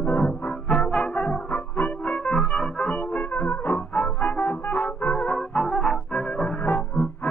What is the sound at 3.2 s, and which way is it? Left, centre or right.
Brass instrument, left.